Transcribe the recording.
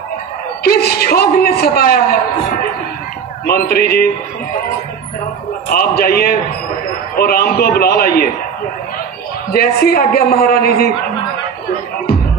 किस शोक ने सताया है? मंत्री जी, आप जाइए और राम को बुला लाइए। जैसी आज्ञा महारानी जी।